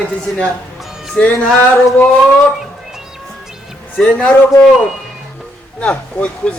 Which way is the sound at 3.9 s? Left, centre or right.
Centre.